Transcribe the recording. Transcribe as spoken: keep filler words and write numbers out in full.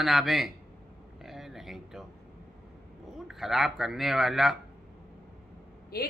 बनावे। ए, नहीं तो मूड खराब करने वाला। एक।